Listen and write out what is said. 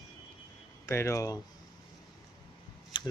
Pero.